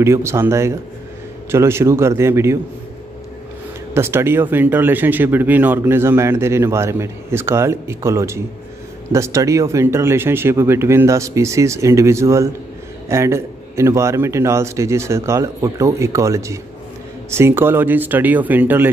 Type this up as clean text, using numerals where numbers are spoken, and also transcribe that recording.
Video پسند آئے گا۔ چلو شروع کردے ہاں video. The study of interrelationship between organism and their environment is called ecology. The study of interrelationship between the species, individual and environment in all stages is called autoecology. Syncology, study of interrelationship.